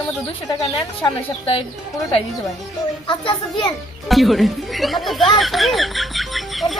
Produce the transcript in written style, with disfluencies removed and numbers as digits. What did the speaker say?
মতো 200 টাকা নেন, সামনের সপ্তাহে পুরোটাই দিতে পারি। আচ্ছা আচ্ছা, দিয়েন। আমার তো গায়ে শরীর।